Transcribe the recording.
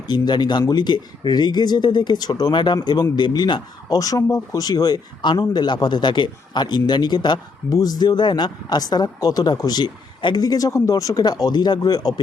ইন্দ্রাণী গাঙ্গুলিকে রেগে যেতে দেখে ছোট ম্যাডাম এবং দেবলীনা অসম্ভব খুশি হয়ে আনন্দে লাফাতে থাকে, আর ইন্দ্রাণীকে তা বুঝতেও দেয় না আজ তারা কতটা খুশি। একদিকে যখন দর্শকেরা অধীর আগ্রহে।